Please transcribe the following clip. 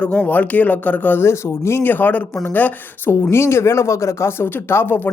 இருக்கும், வாழ்க்கையே லக்காக இருக்காது. ஸோ நீங்கள் ஹார்ட் ஒர்க் பண்ணுங்கள். ஸோ நீங்கள் வேலை பார்க்குற காசை வச்சு டாப் அப் பண்ணி.